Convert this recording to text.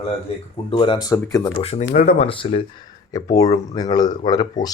അതിലേക്ക് കൊണ്ടുവരാൻ ശ്രമിക്കുന്നുണ്ട്. പക്ഷെ നിങ്ങളുടെ മനസ്സിൽ എപ്പോഴും നിങ്ങൾ വളരെ